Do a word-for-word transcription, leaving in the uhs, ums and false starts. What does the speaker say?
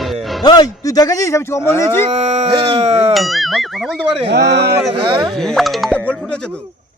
এই তুই দেখেছিস আমি কম্বল নিয়েছি? এই, বল তো কথা বলতে পারে। হ্যাঁ? বল ফুটেছে তো।